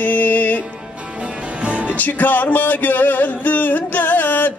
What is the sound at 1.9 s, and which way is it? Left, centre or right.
Music, left.